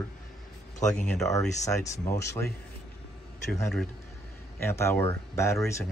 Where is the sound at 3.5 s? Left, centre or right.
Centre.